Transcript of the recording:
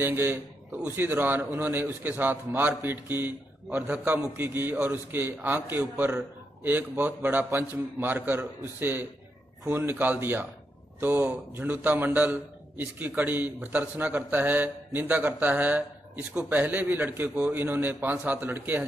लेंगे तो उसी दौरान उन्होंने उसके साथ मारपीट की और धक्का मुक्की की और उसके आंख के ऊपर एक बहुत बड़ा पंच मारकर उससे खून निकाल दिया। तो झंडूता मंडल इसकी कड़ी भर्त्सना करता है, निंदा करता है। इसको पहले भी लड़के को इन्होंने 5-7 लड़के हैं।